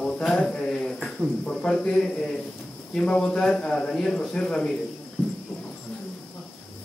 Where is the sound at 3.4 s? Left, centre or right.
Centre.